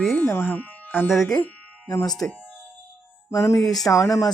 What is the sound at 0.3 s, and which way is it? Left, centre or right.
Speech, left.